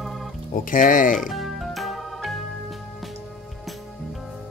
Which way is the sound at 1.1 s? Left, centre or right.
Centre.